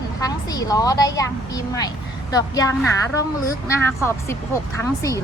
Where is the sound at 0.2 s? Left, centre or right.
Centre.